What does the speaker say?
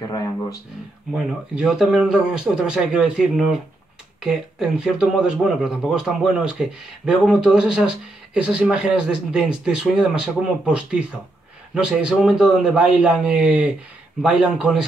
Ryan Gosling. Bueno, yo también otra cosa que quiero decir, no, que en cierto modo es bueno, pero tampoco es tan bueno, es que veo como todas esas imágenes de sueño demasiado como postizo. No sé, ese momento donde bailan con